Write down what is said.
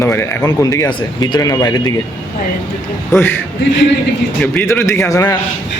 বাইরে এখন কোন দিকে আছে, ভিতরে না বাইরের দিকে? বাইরের দিকে। ভিতরের দিকে আছে না?